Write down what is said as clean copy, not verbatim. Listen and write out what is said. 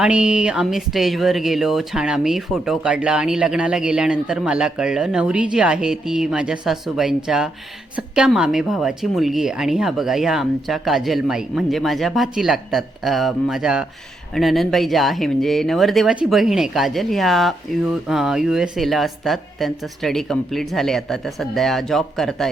आणि आम्ही स्टेजवर गेलो, छान आम्ही फोटो काढला. आणि लग्नाला गेल्यानंतर मला कळलं, नवरी जी आहे ती माझ्या सासूबाईंच्या सख्या मामे भावाची मुलगी आहे. आणि ह्या बघा, ह्या आमच्या काजलमाई, म्हणजे माझ्या भाची लागतात. माझ्या नणंदबाई ज्या आहे, म्हणजे नवरदेवाची बहीण आहे काजल, ह्या USAला असतात. त्यांचं स्टडी कंप्लीट झाले, आता त्या सध्या जॉब करतायत.